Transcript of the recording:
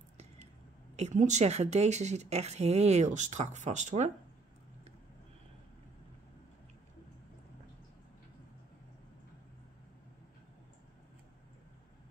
Ik moet zeggen, deze zit echt heel strak vast hoor.